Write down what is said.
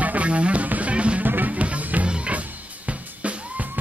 (no speech)